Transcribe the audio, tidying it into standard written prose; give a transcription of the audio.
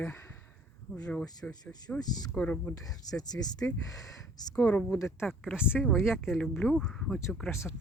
Вже ось, ось, ось, ось. Скоро буде все цвісти. Скоро буде так красиво, як я люблю оцю красоту.